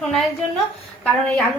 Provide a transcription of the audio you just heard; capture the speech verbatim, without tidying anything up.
সোনাইয়ের জন্য, কারণ এই আলু।